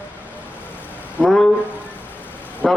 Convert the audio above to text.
Mui